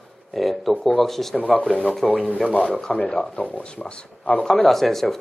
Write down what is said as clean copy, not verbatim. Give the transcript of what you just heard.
工学システム学類の教員でもある亀田と申します。亀田先生。